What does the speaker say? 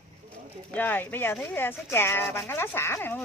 Rồi bây giờ Thúy sẽ chà bằng cái lá sả này mọi người.